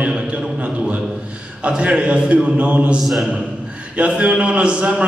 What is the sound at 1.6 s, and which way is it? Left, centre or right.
A man's voice, right.